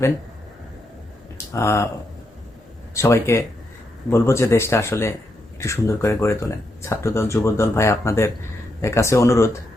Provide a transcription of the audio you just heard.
সবাইকে বলবো যে দেশটা আসলে একটু সুন্দর করে গড়ে তোলেন। ছাত্রদল, যুবদল ভাই, আপনাদের কাছে অনুরোধ।